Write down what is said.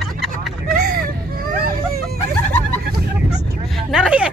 Nari.